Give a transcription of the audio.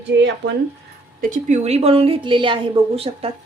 जे आपण त्याची प्युरी बनवून घेतलेली आहे, बघू शकता.